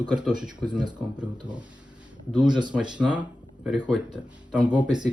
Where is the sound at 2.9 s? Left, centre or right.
Centre.